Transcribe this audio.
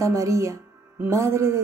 María, Madre de